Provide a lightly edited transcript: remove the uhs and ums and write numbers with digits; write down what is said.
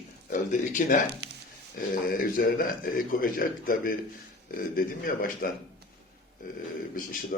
Elde iki ne? Üzerine koyacak tabii, dedim ya baştan, biz işte.